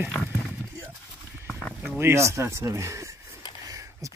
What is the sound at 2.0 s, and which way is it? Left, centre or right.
Speech, right.